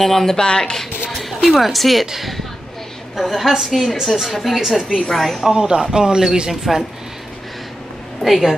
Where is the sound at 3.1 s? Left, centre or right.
Centre.